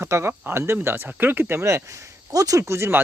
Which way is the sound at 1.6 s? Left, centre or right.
Right.